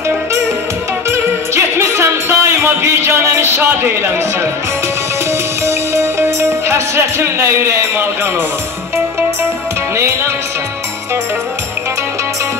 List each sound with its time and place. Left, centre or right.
1.1 s music: right
5.7 s music: right